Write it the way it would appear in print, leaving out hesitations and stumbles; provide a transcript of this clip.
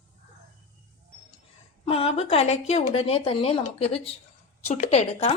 മാവ് കലക്കിയ ഉടനെ തന്നെ നമുക്കിത് ചുട്ടെടുക്കാം.